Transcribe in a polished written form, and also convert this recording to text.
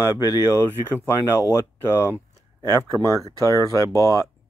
My videos, you can find out what aftermarket tires I bought.